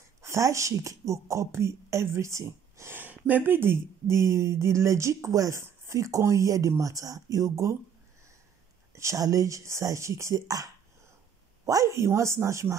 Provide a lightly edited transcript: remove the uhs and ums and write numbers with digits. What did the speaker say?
Side chick go copy everything. Maybe the legit wife fit come hear the matter, you go challenge side chick say, ah, why you wan snatch my